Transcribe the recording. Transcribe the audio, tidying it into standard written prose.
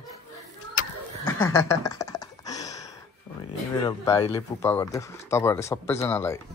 मेरो भाइले पुप्पा गरिदियो। तपाईँहरूले सबैजनालाई।